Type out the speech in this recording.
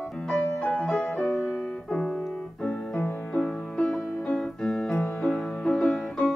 (no speech)